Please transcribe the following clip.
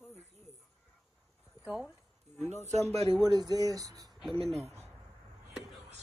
What is this? Gold? You know somebody, what is this? Let me know.